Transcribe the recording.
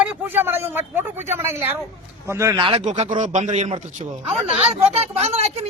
ಮನೆ ಪೂಜೆ ಮಾಡ, ಇವ್ ಮಟ್ ಫೋಟೋ ಪೂಜೆ ಮಾಡಂಗಿಲ್ಲ ಯಾರು. ಒಂದ್ ವೇಳೆ ನಾಳೆ ಗೋಕಾಕರು ಬಂದ್ರೆ ಏನ್ ಮಾಡ್ತಾರೆ ಚಿಗೋ? ಅವ್ನು ನಾಳೆ ಗೋಕಾಕ್ ಬಂದ್ರ ಆಕಿನ.